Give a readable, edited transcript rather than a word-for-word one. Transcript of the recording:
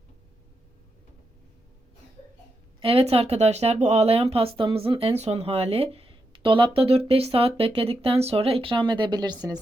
Evet arkadaşlar, bu ağlayan pastamızın en son hali. Dolapta 4-5 saat bekledikten sonra ikram edebilirsiniz.